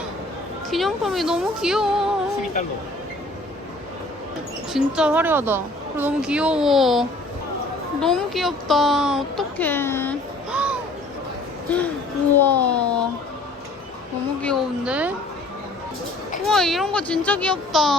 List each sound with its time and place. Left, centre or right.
0.7 s a woman's voice: centre
4.7 s a woman's voice: centre
14.4 s a woman's voice: centre
16.5 s a woman's voice: centre